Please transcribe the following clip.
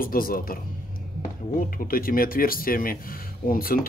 Дозатор. Вот этими отверстиями он центрует.